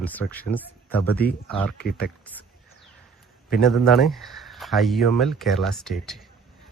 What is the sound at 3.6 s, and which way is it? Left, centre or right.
Speech, centre.